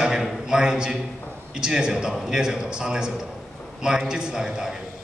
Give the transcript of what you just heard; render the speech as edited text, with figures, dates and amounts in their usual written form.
あげる。毎日1年生のタコ、2年生のタコ、3年生のタコ、毎日つなげてあげる。